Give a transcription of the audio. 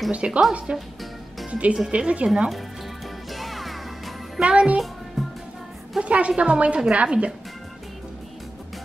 Você gosta? Você tem certeza que não? Melanie, você acha que a mamãe tá grávida?